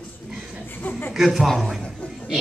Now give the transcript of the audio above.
Good following.